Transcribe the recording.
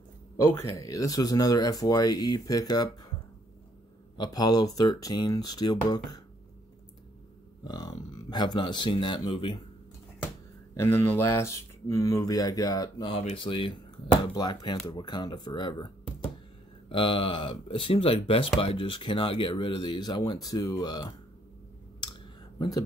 Okay, this was another FYE pickup. Apollo 13 Steelbook. Have not seen that movie. And then the last movie I got, obviously, Black Panther: Wakanda Forever. It seems like Best Buy just cannot get rid of these. I went to